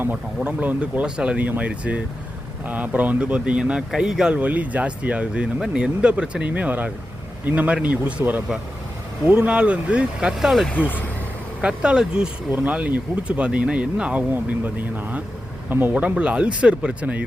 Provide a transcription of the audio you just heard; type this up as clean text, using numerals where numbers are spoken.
மாட்டோம். உடம்புல வந்து கொலஸ்ட்ரால் அதிகமாயிருச்சு, அப்புறம் வந்து பார்த்திங்கன்னா கை கால் வலி ஜாஸ்தி ஆகுது, இந்த மாதிரி எந்த பிரச்சனையுமே வராது. இந்த மாதிரி நீங்கள் குடிச்சிட்டு வரப்போ ஒரு நாள் வந்து கத்தாழை ஜூஸ் ஒரு நாள் நீங்கள் குடிச்சு பார்த்தீங்கன்னா என்ன ஆகும் அப்படின்னு பார்த்தீங்கன்னா, நம்ம உடம்புல அல்சர் பிரச்சனை.